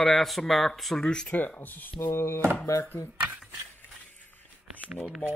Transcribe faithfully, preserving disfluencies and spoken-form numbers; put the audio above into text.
Det er så mørkt, så lyst her, og så sådan noget mærkeligt. Sådan noget.